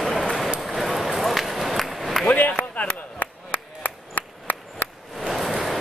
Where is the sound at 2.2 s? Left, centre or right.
Left.